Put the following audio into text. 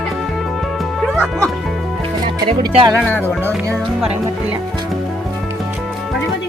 അക്കരെ പിടിച്ച ആളാണ്, അതുകൊണ്ട് ഒന്നും പറയാൻ പറ്റില്ല. മതി മതി.